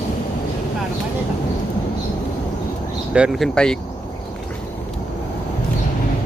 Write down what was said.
เดินขึ้นไปอีก